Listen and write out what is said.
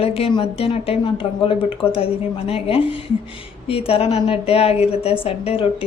ಬೆಳಗ್ಗೆ ಮಧ್ಯಾಹ್ನ ಟೈಮ್ ನಾನು ರಂಗೋಲಿ ಬಿಟ್ಕೋತಾ ಇದ್ದೀನಿ ಮನೆಗೆ. ಈ ಥರ ನನ್ನ ಡೇ ಆಗಿರುತ್ತೆ ಸಂಡೇ ರೊಟೀನ್.